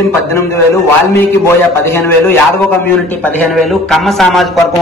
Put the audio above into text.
18,000, వాల్మీకి బోయ 15,000, Yadava community 15,000, కమ్మ సామాజిక వర్గం.